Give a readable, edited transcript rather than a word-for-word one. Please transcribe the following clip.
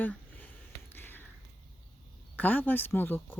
Кава з молоком.